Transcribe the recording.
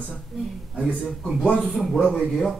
네. 알겠어요? 그럼 무한소수는 뭐라고 얘기해요?